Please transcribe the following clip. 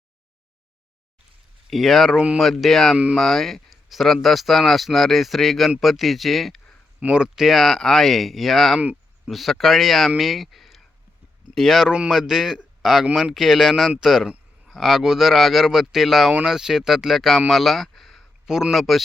या रूममध्ये आम्ही श्रद्धास्थान असणारे श्री गणपतीची मूर्ती आहे. या सकाळी आम्ही या रूममध्ये आगमन केल्यानंतर अगोदर अगरबत्ती लावूनच शेतातल्या कामाला पूर्ण.